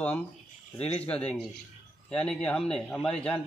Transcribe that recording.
हम रिलीज कर देंगे। यानी कि हमने हमारी जान।